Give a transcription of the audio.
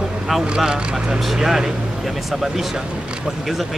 Au la matamshi yale yamesababisha, kwa Kiingereza.